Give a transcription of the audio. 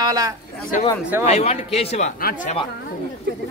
కావాలా? Shivam Shivam. I want Keshava, not Shiva.